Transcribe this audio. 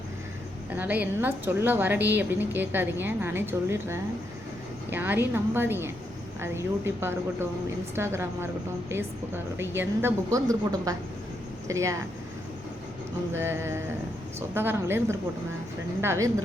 அதனால் என்ன சொல்ல வரடி அப்படின்னு கேட்காதீங்க, நானே சொல்லிடுறேன். யாரையும் நம்பாதீங்க. அது யூடியூப்பாக இருக்கட்டும், இன்ஸ்டாகிராமாக இருக்கட்டும், ஃபேஸ்புக்காக இருக்கட்டும், எந்த புக்கும் இருந்துட்டு போட்டோம்பா, சரியா? உங்கள் சொந்தக்காரங்களே இருந்துட்டு போட்டுமே, ஃப்ரெண்டாகவே இருந்துட்டு.